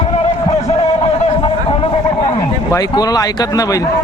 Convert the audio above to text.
बाई कोणाला ऐकत नाही बैल.